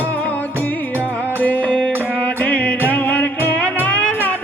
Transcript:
લાગ્યા રે. આજે દ્વારકાના.